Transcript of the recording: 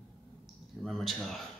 Remember to